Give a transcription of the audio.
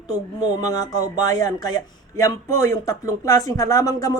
Tugmo, mga kaubayan. Kaya yan po yung tatlong klaseng halamang gamot.